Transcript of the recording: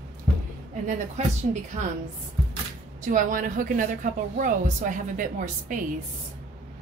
And then the question becomes, do I want to hook another couple rows so I have a bit more space?